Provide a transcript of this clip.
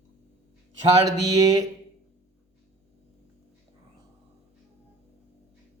ছাড় দিয়ে।